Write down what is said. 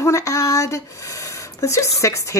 I want to add, let's do 6